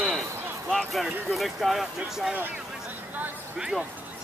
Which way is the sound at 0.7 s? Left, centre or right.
Centre.